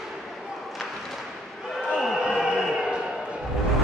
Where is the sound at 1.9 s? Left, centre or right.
Centre.